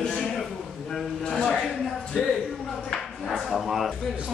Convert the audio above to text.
Kamara.